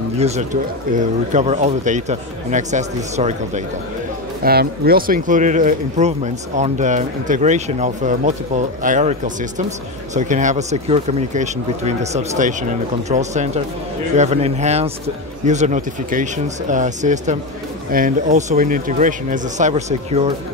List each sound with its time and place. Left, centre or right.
0.2 s speech: centre